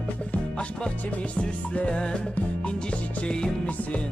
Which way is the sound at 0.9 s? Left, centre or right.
Left.